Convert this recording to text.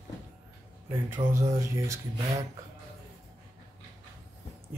Plane trouser, ये इसकी back.